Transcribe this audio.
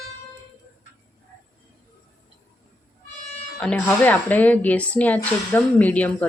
અને હવે આપણે ગેસની આંચ એકદમ મીડિયમ કરી.